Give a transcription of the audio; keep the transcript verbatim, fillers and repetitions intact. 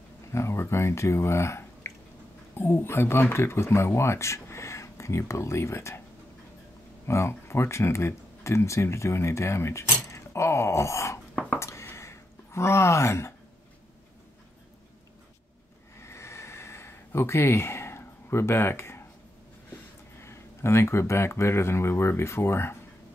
Now we're going to, uh, oh, I bumped it with my watch. Can you believe it? Well, fortunately, it didn't seem to do any damage. Oh, Ron! Okay, we're back. I think we're back better than we were before.